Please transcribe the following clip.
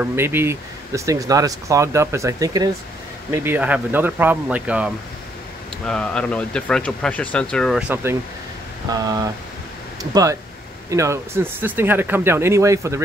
Maybe this thing's not as clogged up as I think it is. Maybe I have another problem, like I don't know, a differential pressure sensor or something. But you know, since this thing had to come down anyway for the